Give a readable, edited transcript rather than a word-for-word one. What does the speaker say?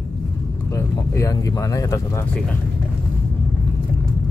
Kalau mau yang gimana ya terserah sih ya.